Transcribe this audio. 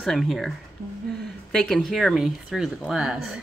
I'm here. They can hear me through the glass.